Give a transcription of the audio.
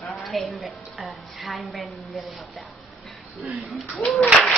Kate and Hi and Brandon really helped out.